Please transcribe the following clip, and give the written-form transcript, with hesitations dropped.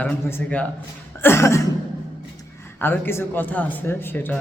কারণ হয়েছে গা আরও কিছু কথা আছে, সেটা।